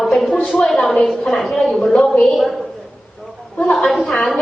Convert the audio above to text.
เป็นผู้ช่วยเราในขณะที่เราอยู่บนโลกนี้ เมื่อเราอธิษฐาน